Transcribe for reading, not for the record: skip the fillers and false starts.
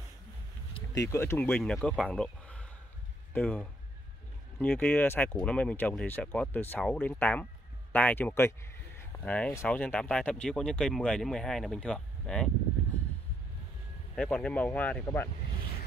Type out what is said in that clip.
Thì cỡ trung bình là cỡ khoảng độ từ như cái sai củ năm nay mình trồng thì sẽ có từ 6 đến 8 tai trên một cây. Đấy, 6 đến 8 tai, thậm chí có những cây 10 đến 12 là bình thường. Đấy. Thế còn cái màu hoa thì các bạn.